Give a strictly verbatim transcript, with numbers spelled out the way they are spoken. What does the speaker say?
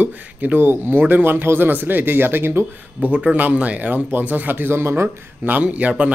কিন্তু মোৰ then one thousand আছিলে। এতিয়া ইয়াতে কিন্তু বহুতৰ নাম নাই, এৰাউণ্ড পঞ্চাছ ষাঠিজনমানৰ নাম ইয়াৰ পৰা।